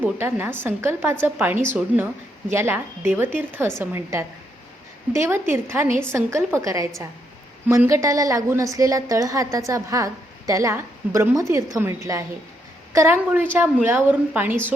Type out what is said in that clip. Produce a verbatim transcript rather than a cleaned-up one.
बोटांना संकल्पाचं पाणी सोडणं याला देवतीर्थ असं म्हणतात. देवतीर्थाने संकल्प करायचा. मनगटाला लागून असलेला तळहाताचा भाग त्याला ब्रह्मतीर्थ म्हटलं आहे. करांगुळीच्या मुळावरून पाणी.